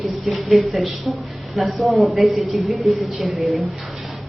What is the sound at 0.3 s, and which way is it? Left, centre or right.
A woman's voice, centre.